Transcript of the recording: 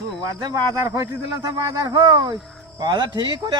তোমার যে বাজার হইতে দিলাম, তা বাজার হই। বাজার ঠিকই করে।